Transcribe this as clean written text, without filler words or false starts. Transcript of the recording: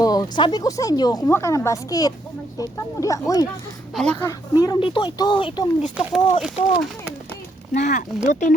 Oh, sabi ko sa inyo, kumuha ka ng basket. Teka mo diya. Uy, hala ka, meron dito. Ito ang gusto ko. Ito. Na, gluten.